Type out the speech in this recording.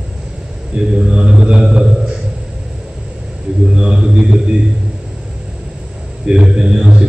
ایہہ گرو نانک دا گھر، ایہہ گرو نانک دی گدی۔ فیر کئیاں۔